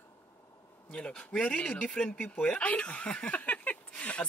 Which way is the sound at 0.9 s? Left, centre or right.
Left.